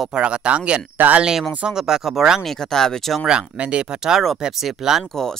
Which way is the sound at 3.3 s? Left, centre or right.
Right.